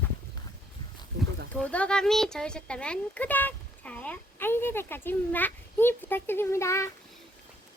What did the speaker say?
도도감이 좋으셨다면 구독, 좋아요, 알림 설정까지 많이 부탁드립니다.